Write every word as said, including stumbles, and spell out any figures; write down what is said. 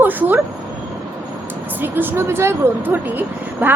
বসুর শ্রীকৃষ্ণ বিজয় গ্রন্থটি।